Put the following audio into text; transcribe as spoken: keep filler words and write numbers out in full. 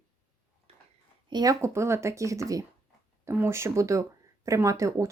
І я купила таких дві, тому що буду приймати участь.